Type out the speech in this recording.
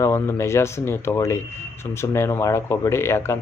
ಒಂದು ಮೆಜರ್ಸ್ ನೀವು ತೊಗೊಳ್ಳಿ. ಸುಮ್ಮನೆ ಏನು ಮಾಡೋಕ್ಕೆ ಹೋಗಬೇಡಿ. ಯಾಕಂತ.